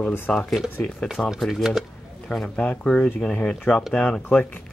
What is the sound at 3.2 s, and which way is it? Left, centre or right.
Speech, centre.